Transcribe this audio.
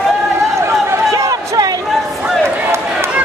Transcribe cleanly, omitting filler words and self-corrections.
Get him, Trey.